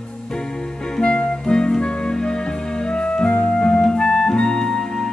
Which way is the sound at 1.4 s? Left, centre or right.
Centre.